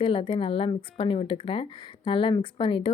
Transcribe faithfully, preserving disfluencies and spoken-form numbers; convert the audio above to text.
எல்லாத்தையும் நல்லா மிக்ஸ் பண்ணி விட்டுக்கிறேன். நல்லா மிக்ஸ் பண்ணிவிட்டு.